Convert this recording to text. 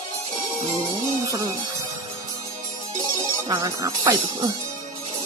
Serangan apa itu?